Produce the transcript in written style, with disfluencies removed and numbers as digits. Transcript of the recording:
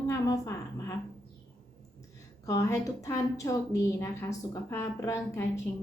งามมาฝากนะคะ ขอให้ทุกท่านโชคดีนะคะ สุขภาพร่างกายแข็ง